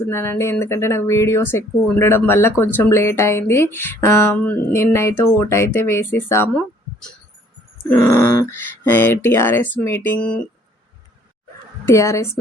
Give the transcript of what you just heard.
ఎందుకంటే నాకు వీడియోస్ ఎక్కువ ఉండడం వల్ల కొంచెం లేట్ అయింది. నిన్నైతే ఓటైతే వేసేసాము. TRS meeting, TRS.